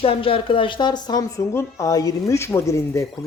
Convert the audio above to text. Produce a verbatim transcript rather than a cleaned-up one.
İşlemci arkadaşlar, Samsung'un A yirmi üç modelinde.